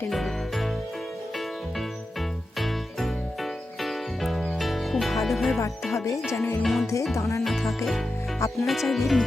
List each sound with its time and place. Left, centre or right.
0.1 s music: centre
2.6 s music: centre
5.8 s speech: centre
7.2 s speech: left
7.4 s speech: centre